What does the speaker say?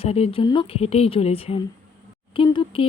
সংসারের জন্য খেটেই চলেছেন। কিন্তু।